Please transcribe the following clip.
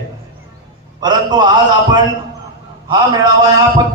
परंतु आज आपण हा मेळावा हा फक्त.